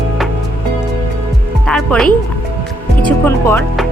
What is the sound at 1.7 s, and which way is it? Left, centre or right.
Speech, centre.